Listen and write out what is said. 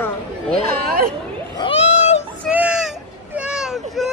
Yeah. Oh, shit! Yeah.